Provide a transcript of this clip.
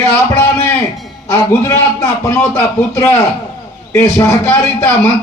આપણાને આ ગુજરાતના પનોતા પુત્ર એ સહકારિતા.